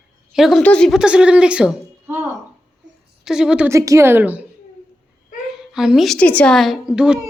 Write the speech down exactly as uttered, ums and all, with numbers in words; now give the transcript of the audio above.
এরকম তসবি পড়তেছিল, তুমি দেখছো? হ্যাঁ। তসবি পড়তে পড়তে কি হয়ে গেল? আর মিষ্টি চায়, দুধ।